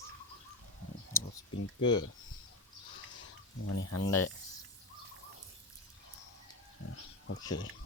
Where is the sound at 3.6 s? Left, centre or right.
Left.